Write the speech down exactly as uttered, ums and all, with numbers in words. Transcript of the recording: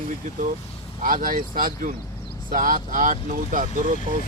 इच्छितो. आज आहे सात जून. सात, आठ, नऊ, दहा दररोज पाऊस.